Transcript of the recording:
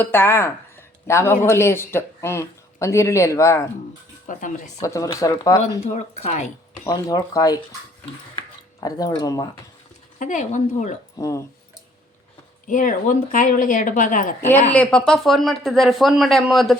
ಗೊತ್ತಾ? ಡಾಬಾಗೋಲಿ ಎಷ್ಟು? ಒಂದು ಈರುಳ್ಳಿ ಅಲ್ವಾ? ಕೊತ್ತಂಬರಿ. ಕೊತ್ತಂಬರಿ ಸ್ವಲ್ಪ. ಒಂದು ಹೋಳು ಕಾಯಿ. ಒಂದು ಹೋಳು ಕಾಯಿ, ಅರ್ಧ ಹೋಳು ಮಮ್ಮ. ಅದೇ ಒಂದು ಹೋಳು. ಎರಡು, ಒಂದು ಕಾಯಿ ಒಳಗೆ ಎರಡು ಭಾಗ ಆಗತ್ತೆ. ಎಲ್ಲಿ ಪಪ್ಪ ಫೋನ್ ಮಾಡ್ತಿದ್ದಾರೆ, ಫೋನ್ ಮಾಡಿ ಅಮ್ಮ ಅದಕ್ಕೆ.